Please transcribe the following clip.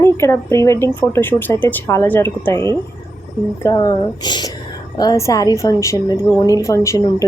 ఇక్కడ pre wedding photoshoots అయితే చాలా జరుగుతాయి. ఇంకా శారీ ఫంక్షన్, ఇది ఓనీల్ ఫంక్షన్ ఉంటుంది.